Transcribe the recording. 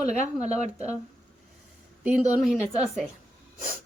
मुलगा मला वाटतं 3-2 महिन्याचा असेल.